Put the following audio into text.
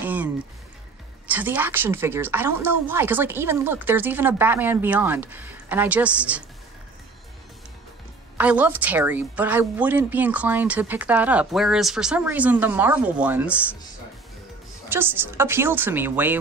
in to the action figures. I don't know why, because like even look, there's even a Batman Beyond, and I love Terry, but I wouldn't be inclined to pick that up. Whereas for some reason, the Marvel ones just appeal to me way,